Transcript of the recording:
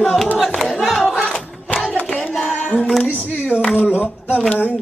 Gumaysiyo lo daban.